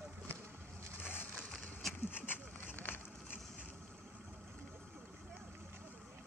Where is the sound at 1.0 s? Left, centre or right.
Left.